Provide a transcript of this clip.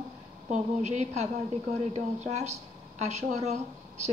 با واژه پروردگار دادرس اشارا.